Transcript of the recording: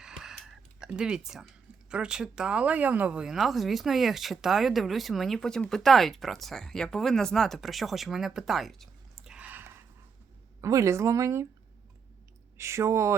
Дивіться, прочитала я в новинах, звісно, я їх читаю, дивлюся, мені потім питають про це. Я повинна знати, про що хоч мене питають. Вилізло мені, що